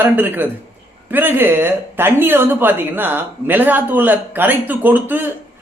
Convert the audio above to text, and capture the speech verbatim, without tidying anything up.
Current இருக்கிறது. பிறகு தண்ணியில வந்து பாத்தீங்கன்னா மிளகாத்தூளை கரைத்து கொடுத்து.